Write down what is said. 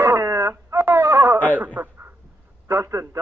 Yeah. Oh. Dustin.